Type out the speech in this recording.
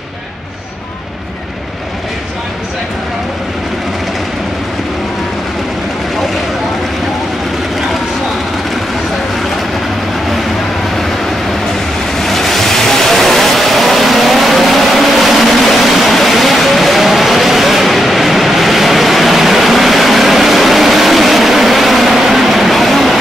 On the inside of the second row. Outside.